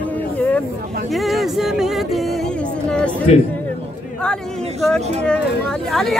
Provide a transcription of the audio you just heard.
Yüzümü dizine sürdüm. Ali gördüm, Ali, Ali.